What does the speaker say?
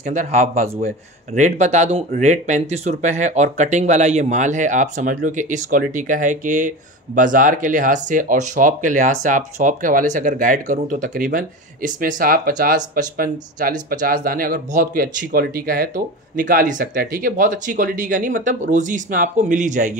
के अंदर हाफ बाजू है। रेट बता दूं, रेट 3500 रुपये है और कटिंग वाला ये माल है। आप समझ लो कि इस क्वालिटी का है कि बाज़ार के लिहाज से और शॉप के लिहाज से, आप शॉप के हवाले से अगर गाइड करूं तो तकरीबन इसमें से आप 50, 55, 40, 50 दाने अगर बहुत कोई अच्छी क्वालिटी का है तो निकाल ही सकता है, ठीक है। बहुत अच्छी क्वालिटी का नहीं, मतलब रोज़ी इसमें आपको मिल ही जाएगी।